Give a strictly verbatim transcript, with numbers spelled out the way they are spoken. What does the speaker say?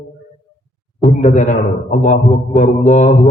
ഉന്നതനാണ്. അല്ലാഹു അക്ബർ, അല്ലാഹു.